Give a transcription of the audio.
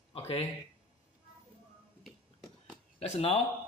Okay. Let's now.